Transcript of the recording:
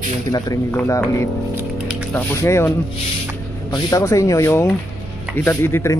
Yung tinatrim ni Lola ulit. Tapos ngayon, pakita ko sa inyo yung ititrim.